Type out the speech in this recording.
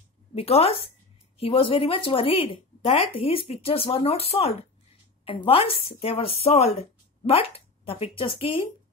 Because he was very much worried that his pictures were not sold. And once they were sold, but the pictures came.